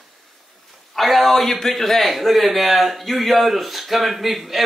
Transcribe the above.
I got all your pictures hanging. Look at it, man. You youngsters coming to me from